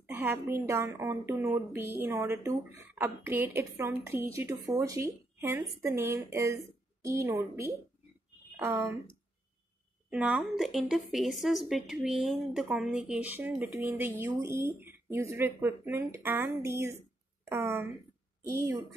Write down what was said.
Have been done onto node B in order to upgrade it from 3G to 4G. Hence the name is eNodeB. Now the interfaces between the communication between the UE user equipment and these EU